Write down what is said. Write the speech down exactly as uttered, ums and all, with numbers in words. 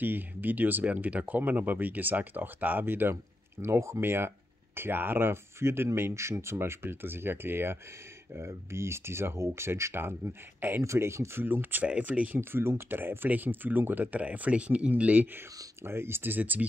Die Videos werden wieder kommen, aber wie gesagt, auch da wieder noch mehr klarer für den Menschen, zum Beispiel, dass ich erkläre, wie ist dieser Hoax entstanden, Einflächenfüllung, Zweiflächenfüllung, Dreiflächenfüllung oder Dreiflächen-Inlay, ist das jetzt wichtig?